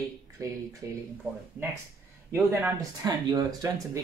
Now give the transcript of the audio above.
Clearly, clearly important. Next, you'll then understand your strengths and